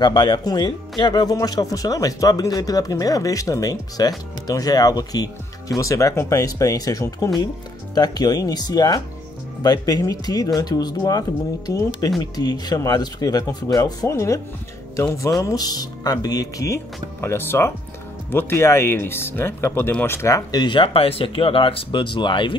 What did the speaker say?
Trabalhar com ele. E agora eu vou mostrar o funcionamento. Estou abrindo ele pela primeira vez também, certo? Então já é algo aqui que você vai acompanhar a experiência junto comigo. Tá aqui, ó, iniciar. Vai permitir durante o uso do app, bonitinho, permitir chamadas porque ele vai configurar o fone, né? Então vamos abrir aqui, olha só. Vou tirar eles, né, para poder mostrar. Ele já aparece aqui, ó, Galaxy Buds Live.